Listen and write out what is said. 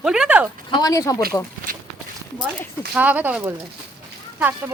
বলবি না তো? খাওয়া নিয়ে সম্পর্ক। বল। খাওয়াবে তবে বলবে।